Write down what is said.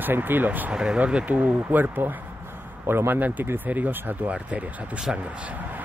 En kilos alrededor de tu cuerpo o lo manda en triglicéridos a tus arterias, a tus sangres.